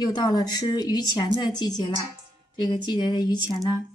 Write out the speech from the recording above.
又到了吃榆钱的季节了，这个季节的榆钱呢，